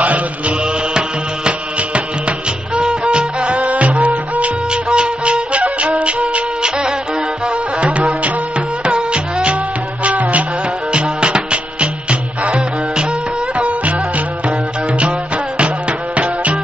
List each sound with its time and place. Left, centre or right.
0.9 s music: right
7.4 s music: right
10.0 s music: right
10.9 s music: right